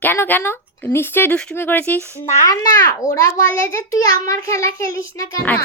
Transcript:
কেন কেন? নিশ্চয়ই দুষ্টুমি করেছিস। না না, ওরা বলে যে তুই আমার খেলা খেলিস না কেন।